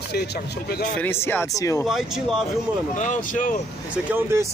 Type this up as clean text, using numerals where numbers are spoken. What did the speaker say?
Sei, Thiago, deixa eu pegar. Diferenciado, senhor. Light lá, viu, mano? Não, senhor. Você quer um desses?